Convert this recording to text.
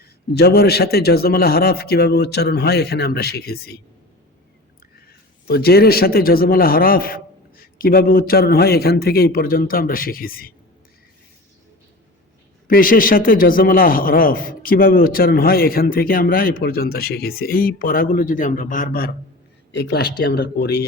জবরের সাথে জজমালা হরফ কিভাবে উচ্চারণ হয় এখানে আমরা শিখেছি। তো জেরের সাথে জজমালা হরফ কিভাবে উচ্চারণ হয় এখান থেকে এই পর্যন্ত আমরা শিখেছি। পেশের সাথে জজমালা হরফ কিভাবে উচ্চারণ হয় এখান থেকে আমরা এই পর্যন্ত শিখেছি। এই পড়াগুলো যদি আমরা বারবার এই ক্লাসটি আমরা করি।